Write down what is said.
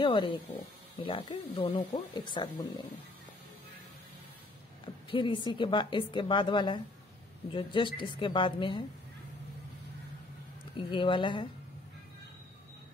और एक वो मिला के दोनों को एक साथ बुन लेंगे। अब फिर इसी के बाद इसके बाद वाला जो जस्ट इसके बाद में है ये वाला है।